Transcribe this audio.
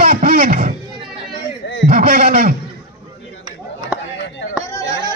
Prince झुकेगा नहीं।